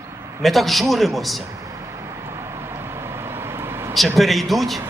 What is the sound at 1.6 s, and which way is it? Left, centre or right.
Vehicle, right.